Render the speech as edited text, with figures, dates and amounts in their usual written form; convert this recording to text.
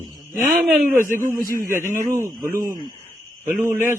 ပြန်မယ်လို့တော့ စိတ်ကူးမရှိဘူးဗျ။ ကျွန်တော်တို့ ဘယ်လိုလဲ။